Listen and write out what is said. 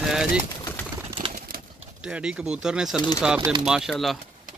ایہہ جی ٹیڈی کبوتر نیں سندھو صاحب دے، ماشاءاللہ۔